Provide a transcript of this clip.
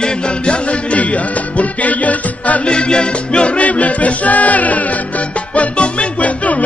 Llenan de alegría, porque ellas alivian mi horrible pesar. Cuando me encuentro.